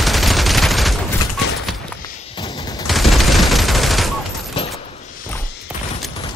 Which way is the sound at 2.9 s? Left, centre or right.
Centre.